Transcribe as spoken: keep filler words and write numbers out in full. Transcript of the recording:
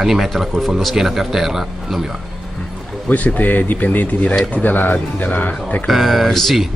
Anni metterla col fondoschiena per terra non mi va. Voi siete dipendenti diretti della, della Tecno? Eh, sì.